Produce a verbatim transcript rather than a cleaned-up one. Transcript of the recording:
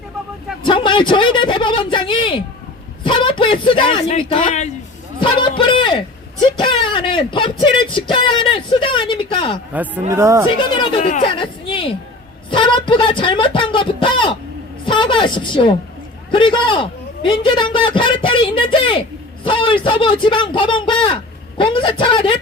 정말 조희대 대법원장이 사법부의 수장 아닙니까? 사법부를 지켜야 하는, 법치를 지켜야 하는 수장 아닙니까? 맞습니다. 지금이라도 늦지 않았으니 사법부가 잘못한 것부터 사과하십시오. 그리고 민주당과 카르텔이 있는지 서울 서부지방법원과 공수처가 내